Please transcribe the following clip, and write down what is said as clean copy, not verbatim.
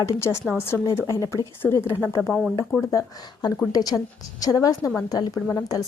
పాటించాల్సిన అవసరం లేదు. అయినప్పటికీ సూర్యగ్రహణం ప్రభావం ఉండకూడదు అనుకుంటే చదవాల్సిన మంత్రాలు ఇప్పుడు మనం తెలుసు.